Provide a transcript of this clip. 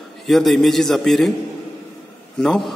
Here the image is appearing. Now